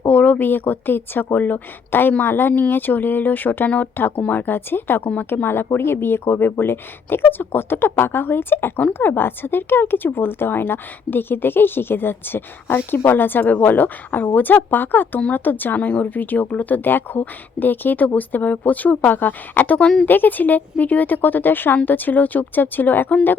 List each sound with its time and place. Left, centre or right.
0.0 s speech: left
15.8 s speech: left
16.0 s speech: left